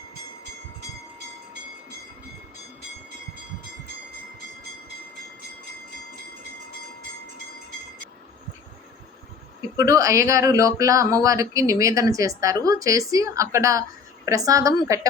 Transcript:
ఇప్పుడు అయ్యగారు లోపల అమ్మవారికి నివేదన చేస్తారు. చేసి అక్కడ ప్రసాదం కట్టె.